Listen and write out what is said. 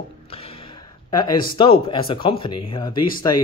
And Staub as a company, these days